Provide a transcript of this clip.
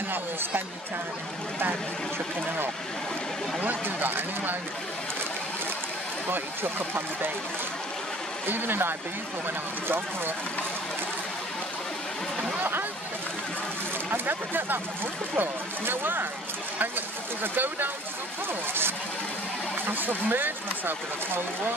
Not to spend your time in the bed and chucking it up. I wouldn't do that anyway. But you chuck up on the beach. Even in Ibiza when I was a dog walking. Well, I never get that comfortable. You know why? And it's because I go down to the pool and submerge myself in the cold water.